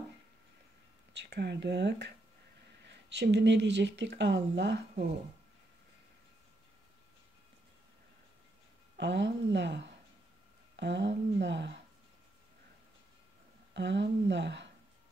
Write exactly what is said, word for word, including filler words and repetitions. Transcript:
Çıkardık. Şimdi ne diyecektik? Allahu. Allah. Allah. Allah.